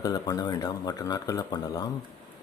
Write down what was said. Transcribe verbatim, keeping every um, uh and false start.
நாட்களில் பண்ண வேண்டாம், மற்ற நாட்களில் பண்ணலாம்.